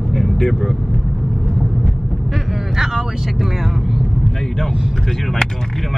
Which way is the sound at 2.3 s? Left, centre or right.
Centre.